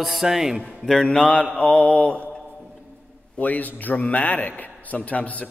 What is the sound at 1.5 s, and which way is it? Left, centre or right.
Speech, left.